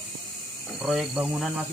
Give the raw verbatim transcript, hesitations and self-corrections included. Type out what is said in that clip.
Proyek bangunan masih.